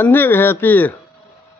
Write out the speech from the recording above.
An hnik he pi.